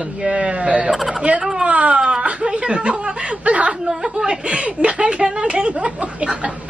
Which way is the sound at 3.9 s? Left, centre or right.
Centre.